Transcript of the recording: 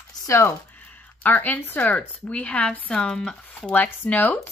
So our inserts, we have some flex notes.